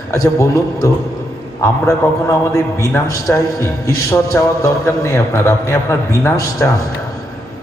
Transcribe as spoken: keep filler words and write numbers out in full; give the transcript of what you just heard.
আচ্ছা বলুন তো, আমরা কখনো আমাদের বিনাশ চাই কি? ঈশ্বর চাওয়ার দরকার নেই আপনার, আপনি আপনার বিনাশ চান।